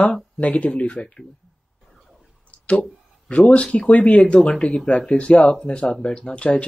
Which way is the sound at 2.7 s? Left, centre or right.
Left.